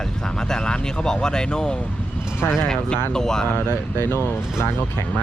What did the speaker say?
83แต่ร้านนี้เขาบอกว่า dyno ใช่ใช่ครับร้าน ตัว Dyno ร้านเขาแข็งมาก.